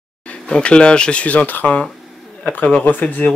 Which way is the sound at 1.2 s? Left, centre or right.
Left.